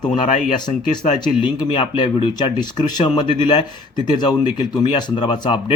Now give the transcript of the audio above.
होणार आहे. या संकेतस्थळाची लिंक मी आपल्या व्हिडिओच्या डिस्क्रिप्शनमध्ये दिली आहे. तिथे जाऊन देखील तुम्ही या संदर्भाचा अपडेट.